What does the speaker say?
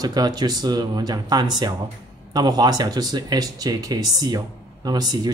这个就是我们讲淡小哦，那么华小就是 HJKC 哦，那么 C 就。